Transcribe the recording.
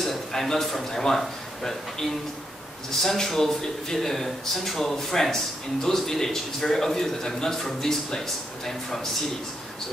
That I'm not from Taiwan, but in the central France, in those villages, it's very obvious that I'm not from this place, but I'm from cities. So.